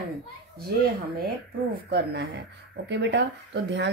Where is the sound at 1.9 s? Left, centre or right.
Right.